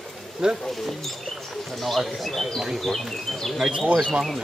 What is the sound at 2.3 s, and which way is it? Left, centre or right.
Speech, centre.